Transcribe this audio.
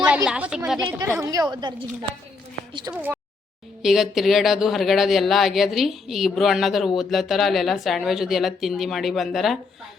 ಲಾಸ್ಟಿಗೆ. ಹಂಗೆ ಹೋದಾರ ಇಷ್ಟು. ಈಗ ತಿರ್ಗಾಡೋದು ಹರ್ಗಾಡೋದು ಎಲ್ಲ ಆಗ್ಯದ್ರಿ. ಈಗ ಇಬ್ರು ಅಣ್ಣದವ್ರು ಓದ್ಲತ್ತಾರ. ಅಲ್ಲೆಲ್ಲ ಸ್ಯಾಂಡ್ವಿಚ್ ಅದು ಎಲ್ಲ ತಿಂಡಿ ಮಾಡಿ ಬಂದಾರ.